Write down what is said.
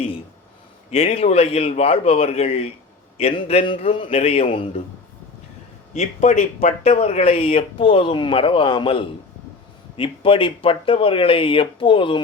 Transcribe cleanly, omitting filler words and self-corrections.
எழிலுலகில் வாழ்பவர்கள் என்றென்றும் நிறைய உண்டு. இப்படிப்பட்டவர்களை எப்போதும் மறவாமல், இப்படிப்பட்டவர்களை எப்போதும்.